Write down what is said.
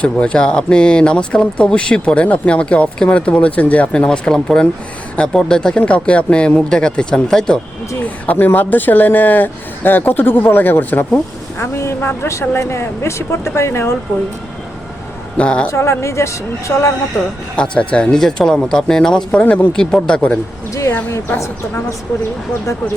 বয়স। আপনি নামাজ কালাম তো অবশ্যই পড়েন। আপনি আমাকে অফ ক্যামেরাতে বলেছেন যে আপনি নামাজ কালাম পড়েন, পর্দায় থাকেন, কাউকে আপনি মুখ দেখাতে চান, তাই তো? জি। আপনি মাদ্রাসা লাইনে কতটুকু পড়ালেখা করছেন আপু? আমি মাদ্রাসার লাইনে বেশি পড়তে পারি না, অল্পই। না। চলার, নিজের চলার মতো। আচ্ছা আচ্ছা, নিজের চলার মতো। আপনি নামাজ পড়েন এবং কি পর্দা করেন? জি, আমি পাঁচ ওয়াক্ত নামাজ পড়ি, পর্দা করি।